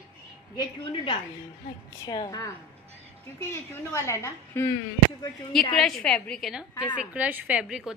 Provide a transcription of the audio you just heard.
ये चून डालनी। अच्छा। हाँ, क्योंकि ये चून वाला है ना। ये क्रश फैब्रिक है ना, जैसे क्रश फैब्रिक होता।